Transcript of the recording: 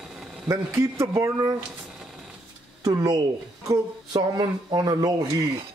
Then keep the burner to low. Cook salmon on a low heat.